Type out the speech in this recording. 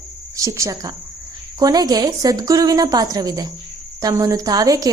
ಶಿಕ್ಷಕ. ಕೊನೆಗೆ ಸದ್ಗುರುವಿನ ಪಾತ್ರವಿದೆ. ತಮ್ಮನ್ನು ತಾವೇ.